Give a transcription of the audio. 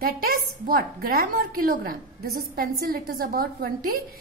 That is what? Gram or kilogram? This is pencil, it is about 20.